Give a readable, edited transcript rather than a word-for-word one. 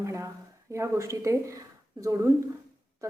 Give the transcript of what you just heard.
म्हणा, ह्या गोष्टी ते जोडून.